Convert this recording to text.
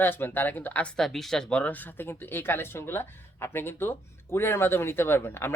আসবেন তারা কিন্তু আস্থা, বিশ্বাস, ভরসার সাথে কিন্তু এই কালেকশনগুলো আপনি কিন্তু কুরিয়ারের মাধ্যমে নিতে পারবেন। আমরা।